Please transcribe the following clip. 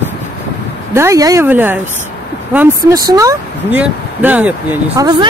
Да, я являюсь. Вам смешно? Нет, Да. нет, не А вы знаете,